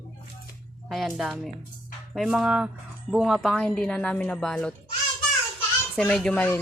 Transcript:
Ayan, dami. May mga bunga pa nga hindi na namin nabalot. Kasi medyo maliliit.